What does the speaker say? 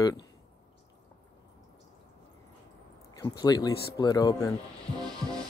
Completely split open.